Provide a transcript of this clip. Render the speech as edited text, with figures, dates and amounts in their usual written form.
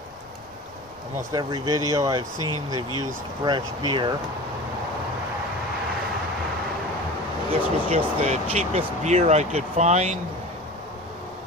Almost every video I've seen, they've used fresh beer. This was just the cheapest beer I could find.